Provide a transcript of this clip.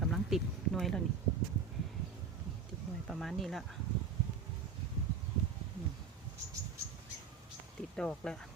กำลังติดหน่วยแล้วนี่ ติดหน่วยประมาณนี้ละ ติดดอกแล้ว